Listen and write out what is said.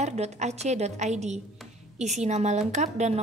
Isi nama lengkap dan